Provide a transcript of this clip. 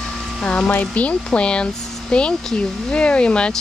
My bean plants, thank you very much.